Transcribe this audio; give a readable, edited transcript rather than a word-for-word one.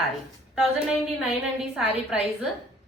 1099 అండి sorry price.